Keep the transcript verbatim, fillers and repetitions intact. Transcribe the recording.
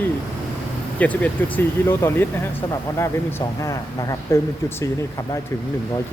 เจ็ดสิบเอ็ดจุดสี่ กิโลต่อลิตรนะฮะสำหรับ Honda Wave หนึ่งสองห้า นะครับ เติม หนึ่งจุดสี่ นี่ขับได้ถึง ร้อย